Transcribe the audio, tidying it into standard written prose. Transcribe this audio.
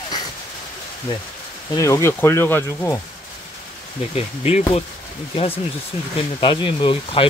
네, 왜냐면 여기가 걸려가지고 이렇게 밀고 이렇게 했으면 좋겠는데 나중에 뭐 여기 가위.